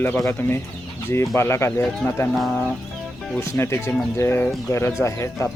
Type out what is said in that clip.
बघा तुम्ही, जी बालक आली आहेत ना, त्यांना उष्णतेची म्हणजे गरज आहे. ताप.